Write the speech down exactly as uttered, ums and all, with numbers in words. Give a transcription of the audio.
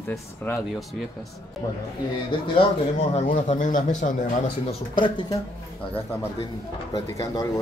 Radios viejas. Bueno, y de este lado tenemos algunos también unas mesas donde van haciendo sus prácticas. Acá está Martín practicando algo.